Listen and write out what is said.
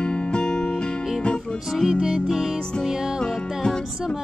И в очите ти стояла там сама.